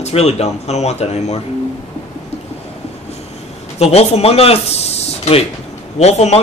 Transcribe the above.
That's really dumb. I don't want that anymore. The Wolf Among Us! Wait. Wolf Among